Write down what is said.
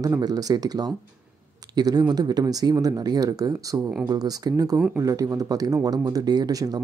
நம்ம இதில் சேர்த்திக்கலாம். இதுலேயும் வந்து விட்டமின் சி வந்து நிறைய இருக்குது. ஸோ உங்களுக்கு ஸ்கின்னுக்கும் இல்லாட்டி வந்து பார்த்திங்கன்னா உடம்பு வந்து டீஹைட்ரேஷன் இல்லாமல்.